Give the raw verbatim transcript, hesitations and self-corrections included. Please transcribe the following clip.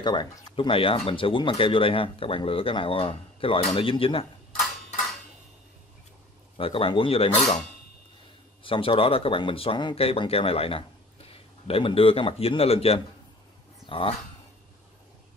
Các bạn, lúc này á, mình sẽ quấn băng keo vô đây ha. Các bạn lựa cái nào, cái loại mà nó dính dính á. Rồi các bạn quấn vô đây mấy vòng. Xong sau đó đó các bạn mình xoắn cái băng keo này lại nè, để mình đưa cái mặt dính nó lên trên. Đó.